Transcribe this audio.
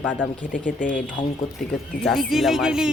বাদাম খেতে খেতে ঢং করতে করতে যাচ্ছিলাম আর কি।